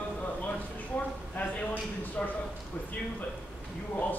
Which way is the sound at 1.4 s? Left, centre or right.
Left.